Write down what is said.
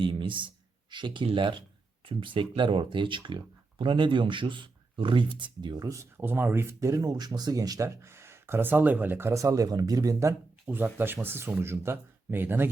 Dediğimiz şekiller, tümsekler ortaya çıkıyor. Buna ne diyormuşuz? Rift diyoruz. O zaman riftlerin oluşması gençler, karasal levha ile karasal levhanın birbirinden uzaklaşması sonucunda meydana